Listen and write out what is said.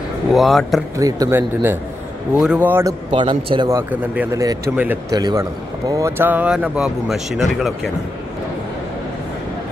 Water ട്രീറ്റ്മെൻറ്റിന് ഒരുപാട് പണം ചിലവാക്കുന്നുണ്ട് എന്നതിന് ഏറ്റവും വലിയ തെളിവാണ്. അപ്പോൾ ചാന ബാബു മെഷീനറികളൊക്കെയാണ്.